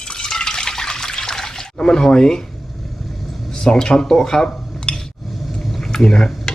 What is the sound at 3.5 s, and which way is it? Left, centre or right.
Speech, centre.